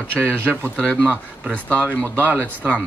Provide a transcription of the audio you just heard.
Če je že potrebna, prestavimo daleč stran.